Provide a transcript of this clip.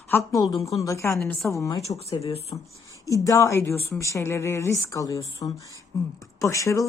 Haklı olduğun konuda kendini savunmayı çok seviyorsun. İddia ediyorsun, bir şeyleri risk alıyorsun. Başarılı.